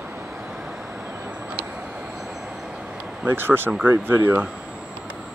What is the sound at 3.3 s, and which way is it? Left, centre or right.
Speech, right.